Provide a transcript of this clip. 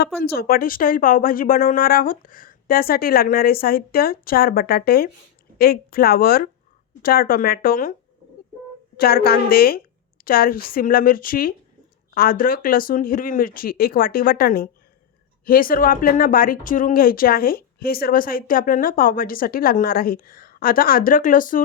आपण चौपाटी स्टाईल पावभाजी बनवणार आहोत. त्यासाठी लागणारे साहित्य: 4 बटाटे, 1 फ्लावर, 4 टोमॅटो, 4 कांदे, 4 सिमला मिरची, अद्रक, लसूण, हिरवी मिरची, 1 वाटी वाटाणे. हे सर्व आपल्याला बारीक चिरून घ्यायचे आहे. हे सर्व साहित्य आपल्याला पावभाजीसाठी लागणार आहे. आता अद्रक, लसूण.